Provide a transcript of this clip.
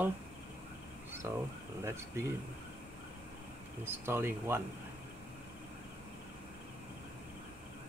So let's begin installing one.